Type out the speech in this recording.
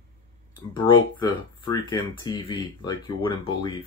Broke the freaking TV like you wouldn't believe.